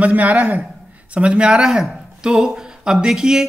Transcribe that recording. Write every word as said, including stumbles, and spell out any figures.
समझ में आ रहा है? समझ में आ रहा है? तो अब देखिए।